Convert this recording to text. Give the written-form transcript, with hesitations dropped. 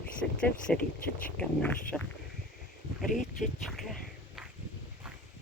Це все річечка наша. Річечка.